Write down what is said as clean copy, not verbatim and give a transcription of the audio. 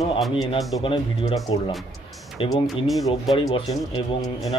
আমি এনার দোকানে ভিডিওটা করলাম এবং ইনি রোববারই বসেন এবং এনার।